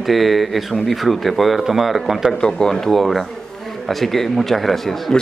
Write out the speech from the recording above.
Es un disfrute poder tomar contacto con tu obra. Así que muchas gracias.